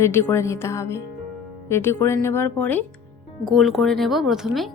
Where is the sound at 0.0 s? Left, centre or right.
Centre.